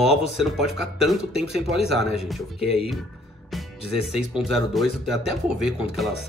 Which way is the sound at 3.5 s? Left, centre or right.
Centre.